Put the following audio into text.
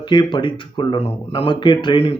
நமக்கே படித்து கொள்ளணும், நமக்கே ட்ரைனிங்.